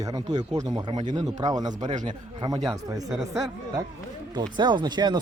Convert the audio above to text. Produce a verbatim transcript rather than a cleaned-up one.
Гарантує кожному громадянину право на збереження громадянства С Р С Р, так, то це означає.